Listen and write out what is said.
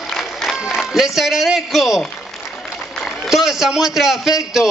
Les agradezco toda esa muestra de afecto.